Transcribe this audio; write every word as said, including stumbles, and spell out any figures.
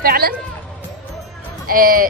فعلا. آه.